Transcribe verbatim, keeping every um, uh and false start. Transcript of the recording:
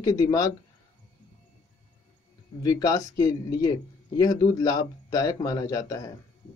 के दिमाग विकास के लिए यह दूध लाभदायक माना जाता है।